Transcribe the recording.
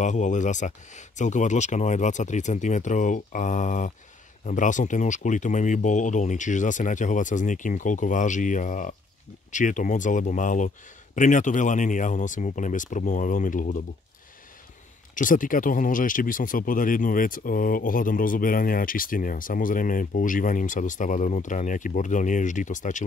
Váhu, ale zasa celková dĺžka noha je 23 cm a bral som ten nôž kvôli tomu, aby bol odolný, čiže zase naťahovať sa s niekým, koľko váži a či je to moc alebo málo. Pre mňa to veľa není, ja ho nosím úplne bez problémov a veľmi dlhú dobu. Čo sa týka toho noža, ešte by som chcel povedať jednu vec ohľadom rozoberania a čistenia. Samozrejme, používaním sa dostáva dovnútra nejaký bordel, nie vždy to stačí.